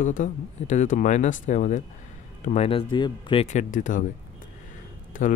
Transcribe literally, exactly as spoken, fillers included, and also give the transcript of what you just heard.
কত? এটা যেহেতু মাইনাস, তাই আমাদের একটা মাইনাস দিয়ে ব্রেকেট দিতে হবে। তাহলে।